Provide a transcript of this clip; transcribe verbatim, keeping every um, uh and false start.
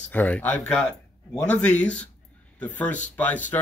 All right. I've got one of these, the first by Star.